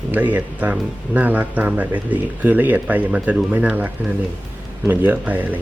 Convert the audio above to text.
ละเอียดตามน่ารักตามแบบ SD คือละเอียดไปมันจะดูไม่น่ารักแค่นั้นเองเหมือนเยอะไปอะไร